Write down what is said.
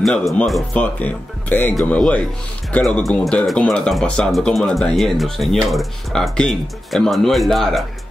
Another motherfucking banger, man. Wey, ¿qué es lo que con ustedes? ¿Cómo la están pasando? ¿Cómo la están yendo, señores? Aquí, Emanuel Lara.